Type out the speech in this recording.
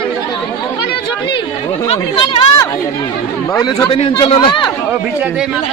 बाउले छोपे नि हुन्छ ल ल।